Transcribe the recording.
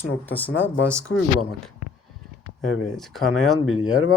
Noktasına baskı uygulamak. Evet, kanayan bir yer var.